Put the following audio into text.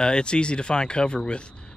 It's easy to find cover with